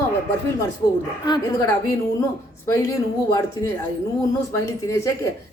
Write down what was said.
బర్ఫీలు మర్చిపోకూడదు, ఎందుకంటే అవి నువ్వు స్మైలీ నువ్వు వాడు తినే, నువ్వు స్మైలీ తినేసాకే.